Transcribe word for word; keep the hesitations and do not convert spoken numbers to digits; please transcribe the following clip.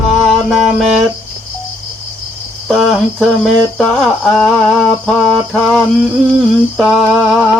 นาเมต ตังสเมตาอาภาทันตา